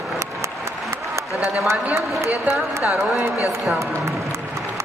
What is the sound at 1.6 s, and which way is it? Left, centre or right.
Speech, right.